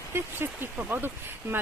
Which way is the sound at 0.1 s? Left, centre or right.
Right.